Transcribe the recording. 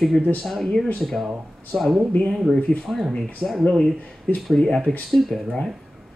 Figured this out years ago, so I won't be angry if you fire me, because that really is pretty epic stupid, right?